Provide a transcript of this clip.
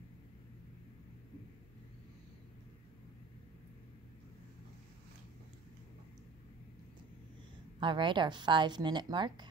All right, our 5-minute mark.